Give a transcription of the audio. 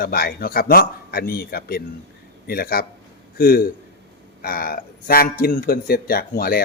บายเนาะครับเนาะอันนี้ก็เป็น นี่แหละครับ คือ สร้างกินเพิ่นเสร็จจากหัวแล้ว